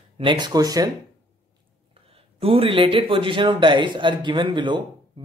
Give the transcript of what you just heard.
Next question. Two related position of dice are given below.